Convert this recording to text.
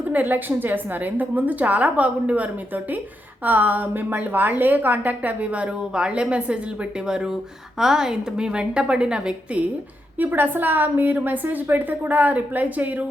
నిర్లక్ష్యం చేస్తున్నారు? ఇంతకుముందు చాలా బాగుండేవారు మీతోటి, మిమ్మల్ని వాళ్ళే కాంటాక్ట్ అయ్యేవారు, వాళ్ళే మెసేజ్లు పెట్టేవారు. ఇంత మీ వెంట పడిన వ్యక్తి ఇప్పుడు అసలు మీరు మెసేజ్ పెడితే కూడా రిప్లై చేయరు.